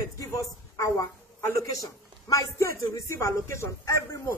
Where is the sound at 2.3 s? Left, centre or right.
Left.